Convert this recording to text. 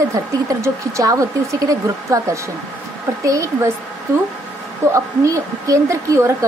धरती की तरफ जो खिंचाव होती है उसे कहते हैं गुरुत्वाकर्षण। प्रत्येक वस्तु को अपनी केंद्र की ओर।